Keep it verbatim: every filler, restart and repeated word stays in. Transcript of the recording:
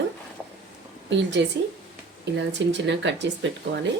Peel చేసి ఇలా చిన్న చిన్నగా కట్ చేసి పెట్టుకోవాలి.